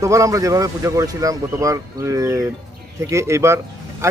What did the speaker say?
গতবার আমরা যেভাবে পূজা করেছিলাম, গতবার থেকে এবার।